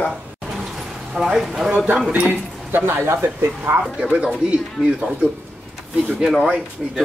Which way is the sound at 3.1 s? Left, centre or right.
Right.